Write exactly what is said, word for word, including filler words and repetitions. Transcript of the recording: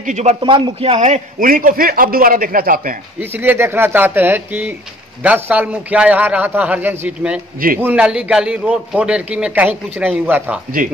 कि जो वर्तमान मुखिया हैं उन्हीं को फिर अब दोबारा देखना चाहते हैं? इसलिए देखना चाहते हैं कि दस साल मुखिया यहाँ रहा था हरिजन सीट में जी। कोई नली गली रोड फोड़ एरकी में कहीं कुछ नहीं हुआ था। जी।